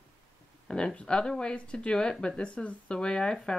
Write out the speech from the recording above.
And there's other ways to do it, but this is the way I found.